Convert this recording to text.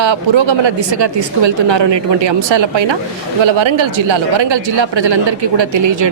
పురోగమన దిశగా తీసుకువెళ్తున్నారు అనేటువంటి అంశాలపైన ఇవాళ వరంగల్ జిల్లా ప్రజలందరికీ కూడా తెలియజేయడం.